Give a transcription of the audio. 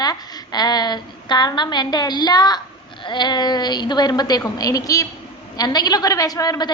കാരണം എന്റെ എല്ലാ ഇത് വരുമ്പോഴത്തേക്കും എനിക്ക് എന്തെങ്കിലുമൊക്കെ ഒരു വിഷമം വരുമ്പോഴത്തേക്കും.